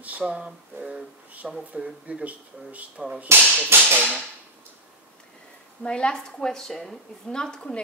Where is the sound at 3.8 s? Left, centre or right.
Right.